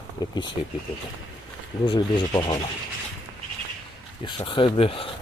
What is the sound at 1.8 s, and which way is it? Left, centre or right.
Speech, centre.